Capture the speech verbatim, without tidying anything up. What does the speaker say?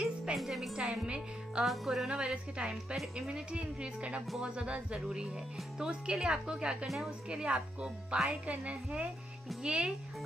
इस pandemic time में, corona virus के टाइम पर इम्यूनिटी इंक्रीज करना बहुत ज़्यादा ज़रूरी है। तो उसके लिए आपको क्या करना है, उसके लिए आपको बाय करना है ये।